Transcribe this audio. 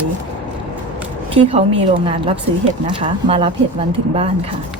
ที่เขามีโรงงานรับซื้อเห็ดนะคะ มารับเห็ดวันถึงบ้านค่ะ